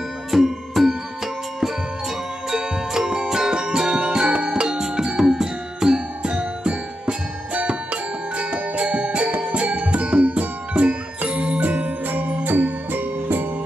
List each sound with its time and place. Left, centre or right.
0.3 s music: centre; by 11.0 s right
11.2 s jingle bell: right
11.6 s music: right